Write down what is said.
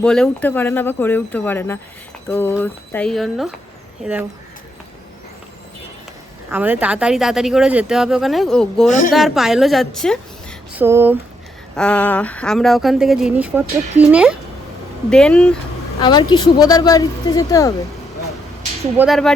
বলে উঠতে পারে না বা করে উঠতে পারে না। তো তাই জন্য এ দেখো, আমাদের তাড়াতাড়ি তাড়াতাড়ি করে যেতে হবে ওখানে। ও গৌরবদা আর পায়েলও যাচ্ছে। সো আমরা ওখান থেকে জিনিসপত্র কিনে দেন আবার কি শুভদার বাড়িতে যেতে হবে। শুভদার বাড়ি।